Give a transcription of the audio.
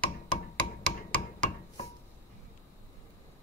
(no speech)